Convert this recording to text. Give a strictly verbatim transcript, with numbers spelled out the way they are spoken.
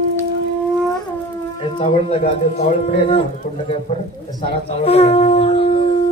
ये चावल लगा दो, चावल पड़े नहीं कुंड के ऊपर, ये सारा चावल लगा दो।